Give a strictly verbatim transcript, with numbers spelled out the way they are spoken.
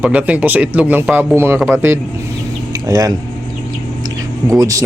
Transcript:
Pagdating po sa itlog ng pabo, mga kapatid, ayan, goods.